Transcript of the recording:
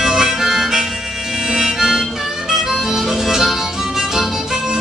(no speech)